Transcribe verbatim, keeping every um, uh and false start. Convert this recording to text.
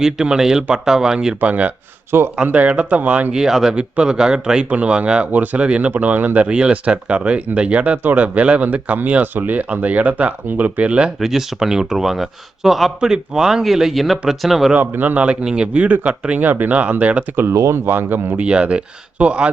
வீட்டு மனையில் பட்டா வாங்கியிருப்பாங்க. ஸோ அந்த இடத்த வாங்கி அதை விற்பதற்காக ட்ரை பண்ணுவாங்க. ஒரு சிலர் என்ன பண்ணுவாங்கன்னா, இந்த ரியல் எஸ்டேட்காரர் இந்த இடத்தோட விலை வந்து கம்மியாக சொல்லி அந்த இடத்த உங்கள் பேரில் ரிஜிஸ்டர் பண்ணி விட்டுருவாங்க. ஸோ அப்படி வாங்கியில் என்ன பிரச்சனை வரும் அப்படின்னா, நாளைக்கு நீங்கள் வீடு கட்டுறீங்க அப்படின்னா அந்த இடத்துக்கு லோன் வாங்க முடியாது. ஸோ.